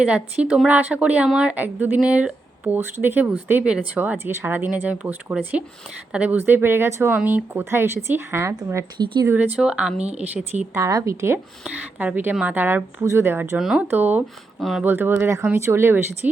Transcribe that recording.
যাচ্ছি। তোমরা আশা করি আমার এক দুদিনের পোস্ট দেখে বুঝতেই পেরেছো, আজকে সারাদিনে যে আমি পোস্ট করেছি তাতে বুঝতেই পেরে গেছো আমি কোথায় এসেছি। হ্যাঁ, তোমরা ঠিকই ধরেছো, আমি এসেছি তারাপীঠে মা তারার পুজো দেওয়ার জন্য। তো বলতে বলতে দেখো আমি চলেও এসেছি।